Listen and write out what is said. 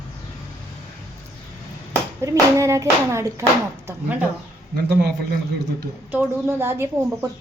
ഒരു മീൻ നേരാക്കിയതാണ് അടുക്കള മൊത്തം കണ്ടോ. ഇങ്ങനത്തെ മാപ്പിളിനെ എനിക്ക് എടുത്തിട്ട് തൊടുന്നത് ആദ്യം പോകുമ്പോൾ.